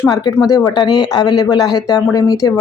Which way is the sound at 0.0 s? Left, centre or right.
Centre.